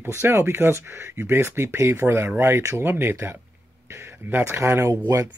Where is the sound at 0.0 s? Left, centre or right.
Right.